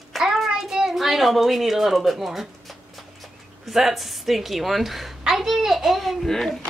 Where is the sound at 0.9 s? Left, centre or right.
Centre.